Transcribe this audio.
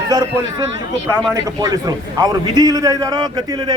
Reserve ಪೊಲೀಸರು ನಿಜಕ್ಕೂ ಪ್ರಾಮಾಣಿಕ ಪೊಲೀಸರು. ಅವರು ವಿಧಿ ಇಲ್ಲದೆ ಇದ್ದಾರೋ ಗತಿ ಇಲ್ಲದೆ.